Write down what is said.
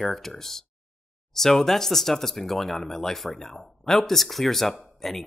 Characters. So that's the stuff that's been going on in my life right now. I hope this clears up any